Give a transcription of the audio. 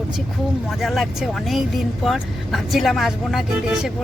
করছি, খুব মজা লাগছে। অনেক দিন পর ভাবছিলাম আসবো না, কিন্তু এসে।